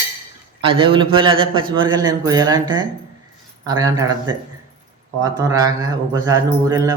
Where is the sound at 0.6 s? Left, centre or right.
Centre.